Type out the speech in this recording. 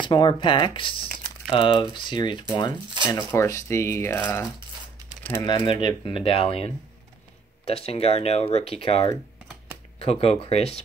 More packs of Series 1, and of course the commemorative medallion. Dustin Garneau rookie card. Coco Crisp.